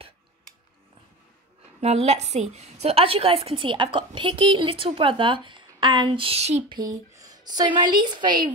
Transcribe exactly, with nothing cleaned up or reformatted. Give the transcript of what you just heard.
Now let's see. So as you guys can see, I've got Piggy, Little Brother, and Sheepy. So my least favourite.